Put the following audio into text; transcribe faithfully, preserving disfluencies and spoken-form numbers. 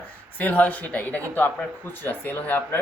Sell হয় সেটাই। এটা কিন্তু আপনার খুচরা সেল হয় আপনার।